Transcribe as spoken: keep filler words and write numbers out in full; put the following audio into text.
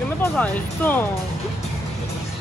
¿Qué me pasa esto?